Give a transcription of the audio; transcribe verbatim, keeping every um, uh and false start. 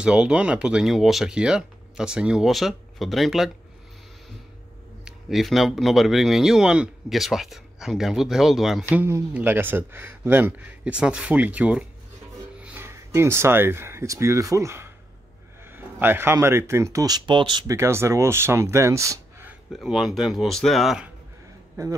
The old one, I put the new washer here. That's the new washer for drain plug. If no, nobody bring me a new one, guess what? I'm gonna put the old one, like I said. Then it's not fully cured. Inside it's beautiful. I hammer it in two spots because there was some dents. One dent was there. And there